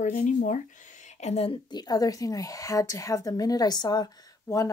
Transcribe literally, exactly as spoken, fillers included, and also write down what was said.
It anymore. And then the other thing I had to have the minute I saw one.